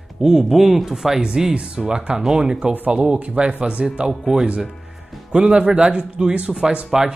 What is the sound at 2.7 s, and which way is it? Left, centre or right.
Speech, right.